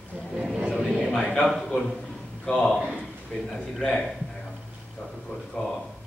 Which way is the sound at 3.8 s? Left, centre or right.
Centre.